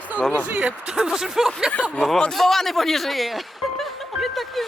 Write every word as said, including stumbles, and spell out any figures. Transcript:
No, no. Nie żyje, to już było wiadomo. No właśnie. Odwołany, bo nie żyje. Jednak nie.